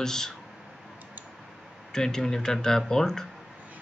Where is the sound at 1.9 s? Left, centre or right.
Centre.